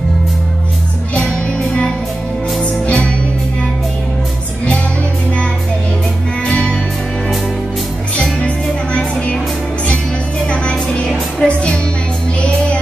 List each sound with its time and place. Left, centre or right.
1.1 s music: centre
6.4 s music: centre
8.2 s music: left
10.4 s music: left